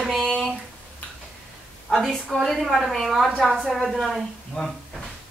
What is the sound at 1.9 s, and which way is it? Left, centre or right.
A woman's voice, centre.